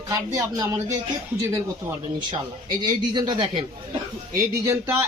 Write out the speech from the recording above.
Card দিয়ে আপনি আমাদেরকে খুঁজে বের করতে পারবেন ইনশাআল্লাহ। এই যে এই ডিজাইনটা দেখেন, এই ডিজাইনটা।